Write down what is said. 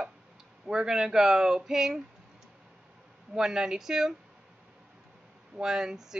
We're going to go ping 192, 168.